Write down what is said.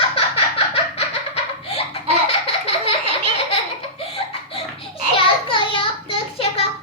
Kızım emin misin? Şaka yaptık şaka.